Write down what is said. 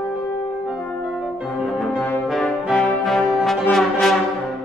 (no speech)